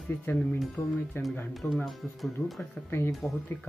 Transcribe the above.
से चंद मिनटों में, चंद घंटों में आप उसको दूर कर सकते हैं। ये बहुत ही।